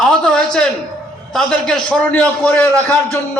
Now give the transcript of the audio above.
আহত হয়েছেন, তাদেরকে স্মরণীয় করে রাখার জন্য।